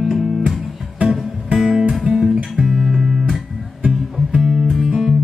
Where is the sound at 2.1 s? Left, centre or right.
Centre.